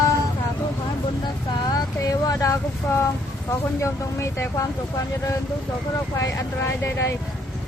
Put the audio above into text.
สาธุขอให้บุญรักษาเทวดาคุ้มครอง ขอคุณโยมจงมีแต่ความสุขความเจริญทุกโศกโรคภัยอันตรายใดๆ